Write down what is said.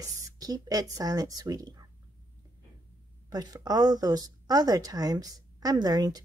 Keep it silent, sweetie. But for all those other times, I'm learning to